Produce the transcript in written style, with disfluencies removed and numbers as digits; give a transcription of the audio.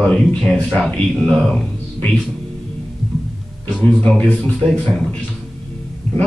You can't stop eating beef. Because we was gonna get some steak sandwiches.